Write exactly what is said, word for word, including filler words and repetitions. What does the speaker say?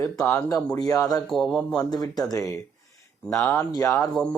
தாங்க முடியாத கோபம் வந்துவிட்டது. நான் யார் வம்பு